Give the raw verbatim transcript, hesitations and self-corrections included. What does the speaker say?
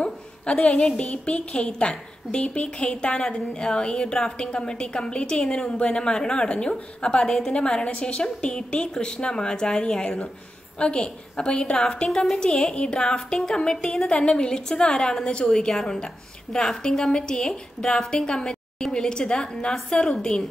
അത് കഴിഞ്ഞ് D P Khaitan D P Khaitan അതിന് ഈ drafting committee complete ചെയ്യുന്നതിന് മുമ്പ് തന്നെ മരണം അടഞ്ഞു. അപ്പോൾ അദ്ദേഹത്തിന്റെ മരണശേഷം ടി ടി കൃഷ്ണമാചാരിയായിരുന്നു. ഓക്കെ, അപ്പോൾ ഈ ഡ്രാഫ്റ്റിംഗ് കമ്മിറ്റിയെ ഈ ഡ്രാഫ്റ്റിംഗ് കമ്മിറ്റി എന്ന് തന്നെ വിളിച്ചത് ആരാണെന്ന് ചോദിക്കാറുണ്ട്. ഡ്രാഫ്റ്റിംഗ് കമ്മിറ്റിയെ ഡ്രാഫ്റ്റിംഗ് കമ്മിറ്റി വിളിച്ചത് നസറുദ്ദീൻ.